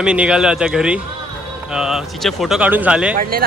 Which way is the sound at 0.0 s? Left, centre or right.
Centre.